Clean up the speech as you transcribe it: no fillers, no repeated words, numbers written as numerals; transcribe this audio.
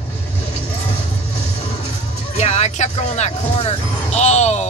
Yeah, I kept going that corner. Oh.